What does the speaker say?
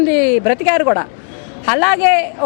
బ్రతికారు కూడా. అలాగే.